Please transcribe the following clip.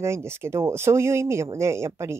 ないんですけど、そういう意味でもね、やっぱり。